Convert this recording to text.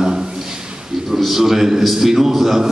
Il professore Spinosa.